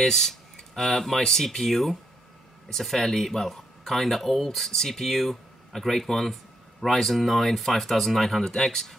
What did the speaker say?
Is my CPU. It's a fairly, well, kinda old CPU, a great one, Ryzen 9 5900X.